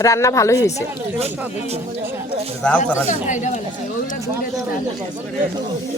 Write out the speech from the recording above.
রান্না ভালোই হয়েছে।